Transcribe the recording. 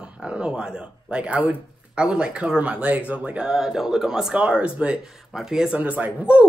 I don't know why though. Like I would like cover my legs. I'm like, don't look at my scars. But my pants, I'm just like, woo!